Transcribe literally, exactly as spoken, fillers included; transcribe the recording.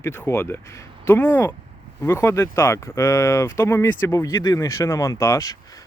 Підходить. Тому виходить так, е, в тому місці був єдиний шиномонтаж.